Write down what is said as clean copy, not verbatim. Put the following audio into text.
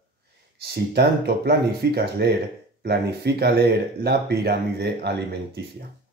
Si tanto planificas leer, planifica leer La pirámide alimenticia.